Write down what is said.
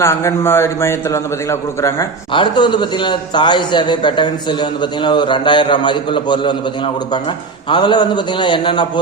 அங்கன்வாடி மையத்தில் வந்து பார்த்தீங்கன்னா கொடுக்குறாங்க. அடுத்து வந்து பார்த்தீங்கன்னா தாய் சேவை பெட்டகம்னு சொல்லி வந்து பார்த்தீங்கன்னா ஒரு 2000 ரூபாய் மதிப்புள்ள பொருள் வந்து பார்த்தீங்கன்னா கொடுப்பாங்க. அதில் வந்து பார்த்தீங்கன்னா என்னென்ன